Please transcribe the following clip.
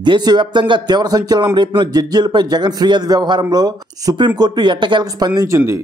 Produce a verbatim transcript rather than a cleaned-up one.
దేశవ్యాప్తంగా తీవ్ర సంచలనం రేపిన జడ్జీలపై జగన్ ఫిర్యాదు వ్యవహారంలో సుప్రీంకోర్టు ఎట్టకేలకు స్పందించింది.